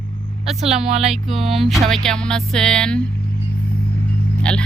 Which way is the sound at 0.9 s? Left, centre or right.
Right.